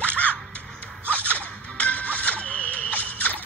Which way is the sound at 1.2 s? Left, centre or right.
Left.